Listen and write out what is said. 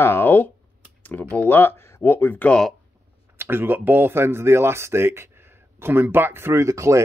Now, if I pull that, what we've got is we've got both ends of the elastic coming back through the clip.